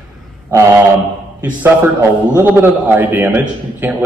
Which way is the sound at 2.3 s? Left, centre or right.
Centre.